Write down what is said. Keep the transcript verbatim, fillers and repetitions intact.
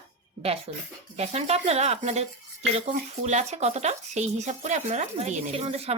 বেসন। বেসনটা আপনারা আপনাদের কীরকম ফুল আছে কতটা সেই হিসাব করে আপনারা দিয়ে নেবেন। এর মধ্যে।